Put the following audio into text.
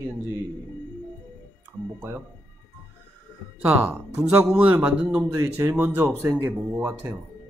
생기는지 한번 볼까요? 자, 분사 구문을 만든 놈들이 제일 먼저 없앤 게 뭔 것 같아요?